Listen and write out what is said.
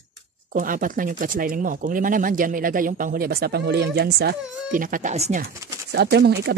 Kung apat lang yung clutch lining mo. Kung lima naman, dyan mo ilagay yung panghuli. Basta panghuli yung dyan sa pinakataas niya. So after mong ikabit